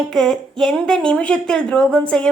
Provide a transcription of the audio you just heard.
எனக்கு எந்த நிமிஷத்தில் துரோகம் செய்ய.